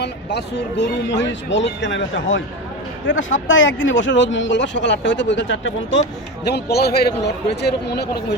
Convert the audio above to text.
বাছুর, গরু, মহিষ, বলদ কেনা বেচা হয়। তো এটা সপ্তাহে একদিনই বসে, রোজ মঙ্গলবার সকাল 8টা হইতে বৈকাল 4টা পর্যন্ত। যেমন পলাশ ভাই এরকম লট করেছে, এরকম অনেক অনেক মহিষ।